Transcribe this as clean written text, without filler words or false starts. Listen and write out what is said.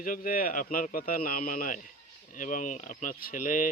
অভিযোগ যে আপনার কথা না মানায় এবং আপনার ছেলে।